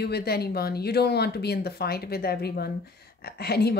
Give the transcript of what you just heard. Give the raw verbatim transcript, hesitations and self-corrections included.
With anyone. You don't want to be in the fight with everyone, anyone.